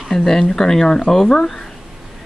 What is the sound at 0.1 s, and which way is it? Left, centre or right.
Speech, centre.